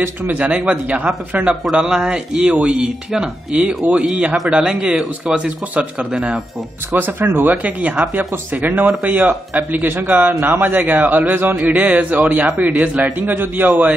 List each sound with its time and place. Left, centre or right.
0.4 s speech: right
1.6 s speech: centre
3.5 s speech: right
6.9 s speech: right
7.5 s a man's voice: right
13.3 s a man's voice: right